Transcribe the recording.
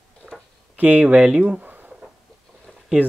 K value is